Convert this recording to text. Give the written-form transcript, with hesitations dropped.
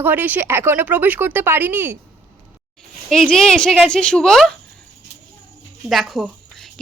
ঘরে এসে এখনো প্রবেশ করতে পারিনি। এই যে এসে গেছে শুভ, দেখো।